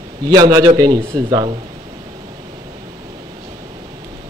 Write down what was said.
一样，它就给你4张。